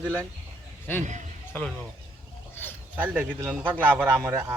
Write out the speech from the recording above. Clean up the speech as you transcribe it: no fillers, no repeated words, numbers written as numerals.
দিলেন? চালুন বাবু। চালটা কি দিলেন পাগলা আবার আমার।